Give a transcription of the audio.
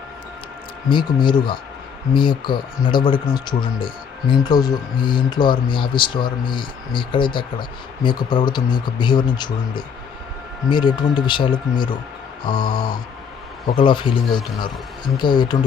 మీకు మీరుగా మీ యొక్క నడవడికను చూడండి. మీ ఇంట్లో ఆర్ మీ ఆఫీస్లో ఆర్ మీ మీ ఎక్కడైతే అక్కడ మీ యొక్క ప్రవర్తన, మీ యొక్క బిహేవియర్ని చూడండి. మీరు ఎటువంటి విషయాలకు మీరు ఒకలా ఫీలింగ్ అవుతున్నారు, ఇంకా ఎటువంటి.